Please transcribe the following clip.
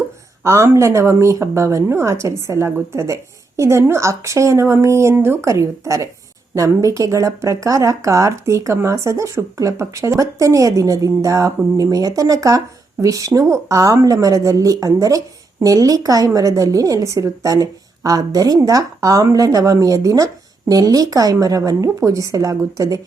ಆಮ್ಲ ನವಮಿ ಹಬ್ಬವನ್ನು ಆಚರಿಸಲಾಗುತ್ತದೆ. ಇದನ್ನು ಅಕ್ಷಯ ನವಮಿ ಎಂದೂ ಕರೆಯುತ್ತಾರೆ. ನಂಬಿಕೆಗಳ ಪ್ರಕಾರ ಕಾರ್ತೀಕ ಮಾಸದ ಶುಕ್ಲ ಪಕ್ಷದ 9ನೆಯ ದಿನದಿಂದ ಹುಣ್ಣಿಮೆಯ ತನಕ ವಿಷ್ಣುವು ಆಮ್ಲ ಮರದಲ್ಲಿ, ಅಂದರೆ ನೆಲ್ಲಿಕಾಯಿ ಮರದಲ್ಲಿ ನೆಲೆಸಿರುತ್ತಾನೆ. ಆದ್ದರಿಂದ ಆಮ್ಲ ನವಮಿಯ ದಿನ ನೆಲ್ಲಿಕಾಯಿ ಮರವನ್ನು ಪೂಜಿಸಲಾಗುತ್ತದೆ.